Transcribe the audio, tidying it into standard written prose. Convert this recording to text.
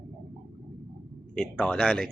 ติดต่อได้เลย